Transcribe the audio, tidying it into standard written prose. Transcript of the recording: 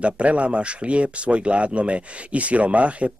Da prelamaš hlijeb svoj gladnome i siromahe.